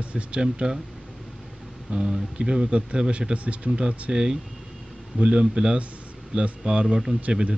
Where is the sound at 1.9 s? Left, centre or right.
Right.